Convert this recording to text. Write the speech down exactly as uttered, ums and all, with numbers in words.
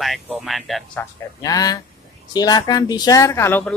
Like, komen, dan subscribe-nya. Silahkan di-share kalau perlu.